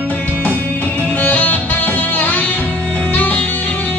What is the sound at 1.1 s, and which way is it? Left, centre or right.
Music, left.